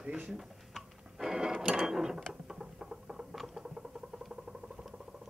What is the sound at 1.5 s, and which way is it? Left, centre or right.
Mechanisms, centre.